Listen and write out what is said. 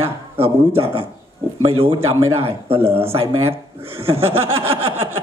มึงรู้จักอ่ะ ไม่รู้จำไม่ได้ อ๋อเหรอ ใส่แมส